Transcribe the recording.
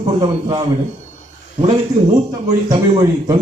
கொண்டவன் திராவிடன். உலகத்தில் மூத்த மொழி தமிழ் மொழி.